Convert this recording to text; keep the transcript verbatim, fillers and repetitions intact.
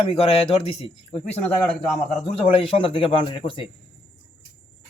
আমি ঘরে ধর দিছি, ওই পিছনের জায়গাটা কিন্তু আমার। তারা দূর বলে এই সন্ধ্যার দিকে বাউন্ডারি করছে।